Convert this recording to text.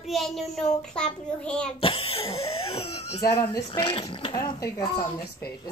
You know, clap your hands. Is that on this page? I don't think that's on this page.